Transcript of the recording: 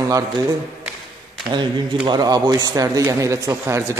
Lardır. Yəni yüngülvarı aboy işlərdir, yəni elə çox xərci.